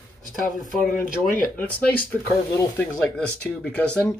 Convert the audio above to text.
Just having fun and enjoying it. And it's nice to carve little things like this too, because then